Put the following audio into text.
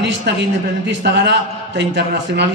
Soberanista independentista gara eta internazionalista.